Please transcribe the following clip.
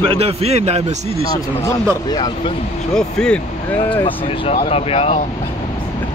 بعدا فين؟ نعم سيدي، شوف المنظر، الفن، شوف فين. الطبيعة.